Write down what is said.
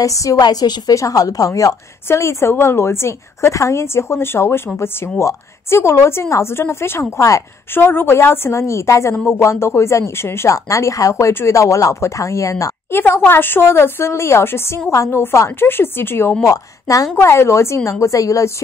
在戏外却是非常好的朋友。孙俪曾问罗晋和唐嫣结婚的时候为什么不请我？结果罗晋脑子转得非常快，说如果邀请了你，大家的目光都会在你身上，哪里还会注意到我老婆唐嫣呢？一番话说的孙俪哦是心花怒放，真是机智幽默，难怪罗晋能够在娱乐圈。